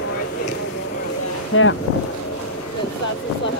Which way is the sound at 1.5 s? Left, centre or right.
Left.